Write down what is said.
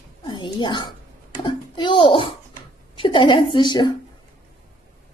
哎呀，哎呦，这大家姿势。